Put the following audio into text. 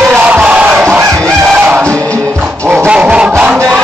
আমার হাসি জানে। ও হো হো কান্দে।